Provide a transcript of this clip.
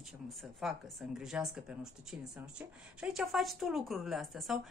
Să facă, să îngrijească pe nu știu cine, să nu știu ce. Și aici faci tu lucrurile astea. Sau